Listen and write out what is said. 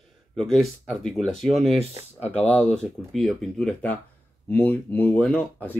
Lo que es articulaciones, acabados, esculpidos, pintura está muy muy bueno. Así.